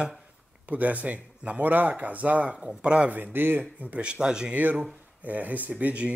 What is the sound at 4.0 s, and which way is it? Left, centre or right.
Speech, centre.